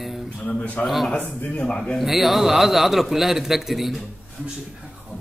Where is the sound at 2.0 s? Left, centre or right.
Centre.